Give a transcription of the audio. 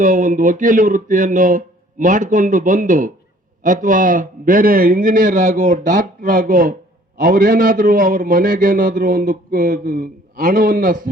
ಒಂದು ವಕೀಲ ವೃತ್ತಿಯನ್ನು ಮಾಡಿಕೊಂಡು ಬಂದು ಅಥವಾ ಬೇರೆ ಇಂಜಿನಿಯರ್ ಆಗೋ, ಡಾಕ್ಟರ್ ಆಗೋ, ಅವ್ರೇನಾದ್ರೂ ಅವ್ರ ಮನೆಗೇನಾದ್ರೂ ಒಂದು ಹಣವನ್ನ.